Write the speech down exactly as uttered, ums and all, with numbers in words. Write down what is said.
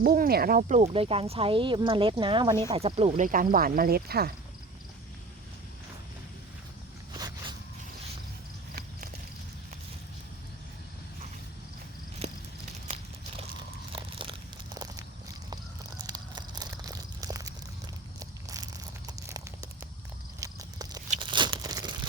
บุ้งเนี่ยเราปลูกโดยการใช้เมล็ดนะ วันนี้แต่จะปลูกโดยการหว่านเมล็ดค่ะ